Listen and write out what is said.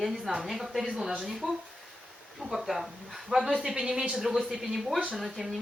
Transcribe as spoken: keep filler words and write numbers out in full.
Я не знаю, мне как-то везло на женихов. Ну, как-то в одной степени меньше, в другой степени больше, но тем не